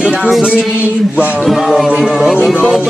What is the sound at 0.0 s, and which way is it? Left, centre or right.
Music, centre.